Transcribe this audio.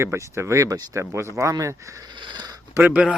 Вибачте, вибачте, бо з вами прибирати.